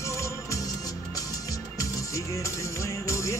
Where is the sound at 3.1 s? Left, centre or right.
Left.